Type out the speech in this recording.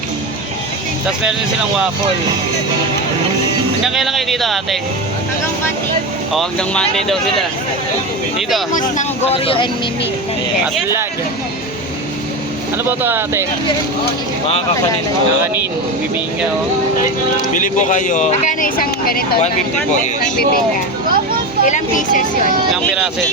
Tapos meron din silang waffle. Hanggang kailan kayo dito, ate? Hanggang Monday. O, hanggang Monday daw sila. Dito. Famous ng Goryo and Mimi. At lag. Ano ba ito, ate? Mga kakanin po. Kakanin. Bibingka, oh. Bili po kayo. Magkano isang ganito? 150 po yun. Ng bibingka. Ilang pieces yun? Ilang piraso yan?